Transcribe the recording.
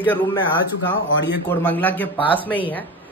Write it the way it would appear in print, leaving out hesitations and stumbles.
के रूम में आ चुका हूँ और ये कोरमंगला के पास में ही है।